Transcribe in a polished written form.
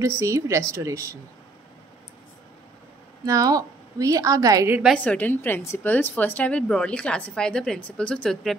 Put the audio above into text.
Receive restoration. Now, we are guided by certain principles. First, I will broadly classify the principles of tooth prep.